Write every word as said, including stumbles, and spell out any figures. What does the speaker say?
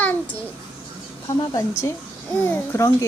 반지. 파마 반지? 응. 어, 그런 게.